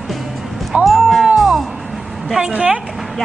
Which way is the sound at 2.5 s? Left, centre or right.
Right.